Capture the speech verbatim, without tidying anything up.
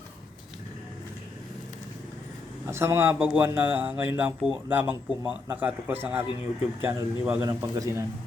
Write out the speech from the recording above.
At sa mga baguhan na ngayon lang po lamang po nakatuklas ng aking YouTube channel, Hiwaga ng Pangasinan.